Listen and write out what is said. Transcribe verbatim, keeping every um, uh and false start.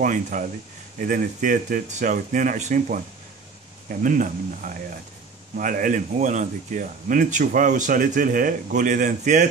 Point هذه، إذا الثيتا تساوي اثنين وعشرين point، يعني منها منها هايات، مع العلم هو ناطيك إياها. من تشوفها وصلت لها قول إذا ثيتا.